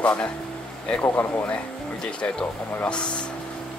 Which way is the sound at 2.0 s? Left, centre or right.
Left.